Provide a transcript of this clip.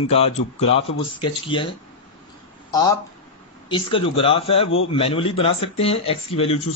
का जो ग्राफ है वो स्केच किया है। आप इसका जो ग्राफ है वो मैनुअली बना सकते हैं, एक्स की वैल्यू चूज।